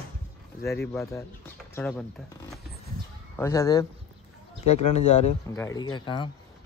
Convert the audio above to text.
ज़ाहिर बात है, थोड़ा बनता है। और शाहदेव क्या कराने जा रहे हो? गाड़ी का काम।